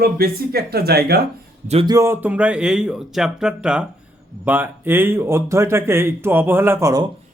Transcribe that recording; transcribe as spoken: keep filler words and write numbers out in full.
Basic একটা জায়গা। যদিও তোমরা এই চ্যাপ্টারটা বা এই অধ্যায়টাকে একটু অবহেলা করো।